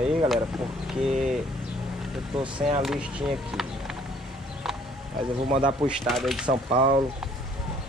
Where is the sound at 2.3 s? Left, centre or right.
Right.